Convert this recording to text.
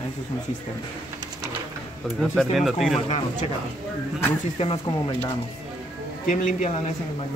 Eso es un sistema. Un Porque estás perdiendo sistema es como tigre. McDonald's, chécate. Un sistema es como McDonald's. ¿Quién limpia la mesa en el McDonald's?